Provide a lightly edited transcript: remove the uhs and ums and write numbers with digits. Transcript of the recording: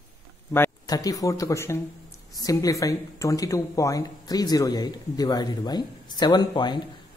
By 34th question, simplify 22.308 divided by 7.